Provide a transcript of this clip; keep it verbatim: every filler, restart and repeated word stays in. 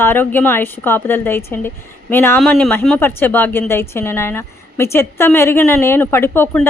ఆరోగ్యం, ఆయుష్, కాపుదలు దయచేయండి. మీ నామాన్ని మహిమపరిచే భాగ్యం దయచేయండి నాయన. మీ చిత్తం ఎరిగిన నేను పడిపోకుండా.